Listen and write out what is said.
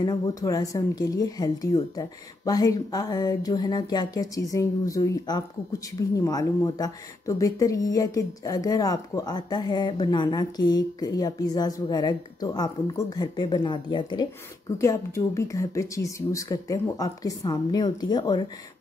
ना वो थोड़ा सा उनके लिए हेल्दी होता है। बाहर जो है ना क्या क्या चीज़ें यूज़ हुई आपको कुछ भी नहीं मालूम होता। तो बेहतर ये है कि अगर आपको आता है बनाना केक या पिज़्ज़ाज़ वगैरह तो आप उनको घर पे बना दिया करें, क्योंकि आप जो भी घर पे चीज़ यूज़ करते हैं वो आपके सामने होती है और।